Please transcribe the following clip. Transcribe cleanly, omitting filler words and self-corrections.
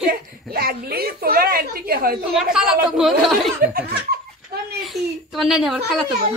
লাগলি তোমার আন্টি কে হয়? তোমার খালাতো বোন হয়। তোমার নানি আমার খালাতো বোন।